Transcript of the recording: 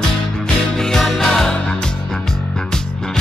Give me your love.